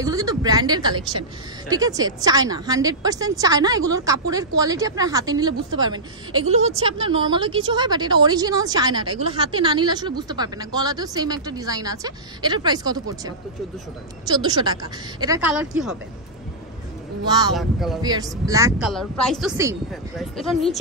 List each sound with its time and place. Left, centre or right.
0.0 s a woman's voice: centre
17.3 s a woman's voice: centre
17.6 s a woman's voice: centre
18.0 s a woman's voice: centre
18.9 s a woman's voice: centre
19.5 s a woman's voice: centre
20.3 s a woman's voice: centre